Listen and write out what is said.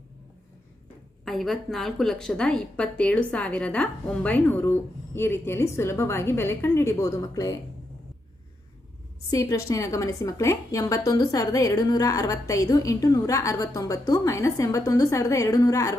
54,27,900. ಈ ರೀತಿಯಲ್ಲಿ ಸುಲಭವಾಗಿ ಬೆಲೆ ಕಂಡುಹಿಡಿಬೋದು ಮಕ್ಕಳೇ. ಸಿ ಪ್ರಶ್ನೆಯನ್ನು ಗಮನಿಸಿ ಮಕ್ಕಳೇ. 81,265 ಇಂಟು 169 ಮೈನಸ್ 81,260.